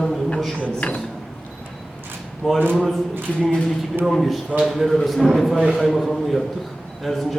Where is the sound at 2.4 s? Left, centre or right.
Centre.